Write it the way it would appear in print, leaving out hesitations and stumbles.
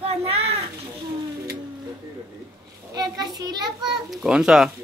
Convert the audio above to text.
एक सिरप। कौन सा?